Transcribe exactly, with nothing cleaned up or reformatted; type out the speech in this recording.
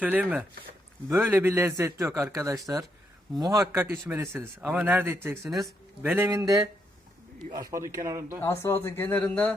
Söyleyeyim mi? Böyle bir lezzet yok arkadaşlar. Muhakkak içmelisiniz. Ama nerede içeceksiniz? Belevinde, Asfaltın kenarında. Asfaltın kenarında.